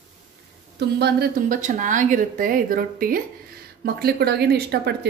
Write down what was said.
ತುಂಬ ಅಂದರೆ ತುಂಬ ಚೆನ್ನಾಗಿರುತ್ತೆ ಇದು ರೊಟ್ಟಿ. ಮಕ್ಳಿಗೆ ಕೂಡ ಇಷ್ಟಪಡ್ತೀನಿ.